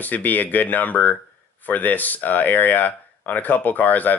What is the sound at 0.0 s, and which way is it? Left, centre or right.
Speech, left.